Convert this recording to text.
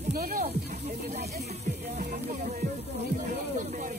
No.